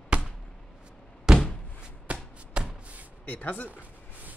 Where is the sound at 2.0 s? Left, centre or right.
Right.